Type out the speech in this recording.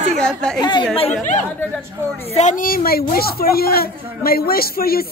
80th, the 80th. Yeah. Senny, my wish for you.